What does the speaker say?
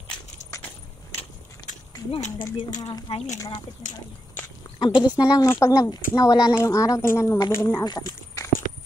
Yun na, hanggang dito na lang tayo. Malapit na talaga. Ang bilis na lang, no? Pag nawala na yung araw, tingnan mo, madilim na agad.